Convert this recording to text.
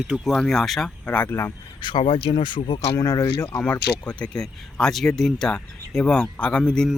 এইটুকু আমি আশা রাখলাম। সবার জন্য শুভকামনা রইল আমার পক্ষ থেকে। আজকের দিনটা এবং আগামী দিন।